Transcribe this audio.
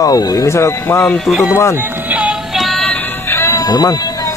Wow, ini sangat mantul teman-teman. Teman-teman.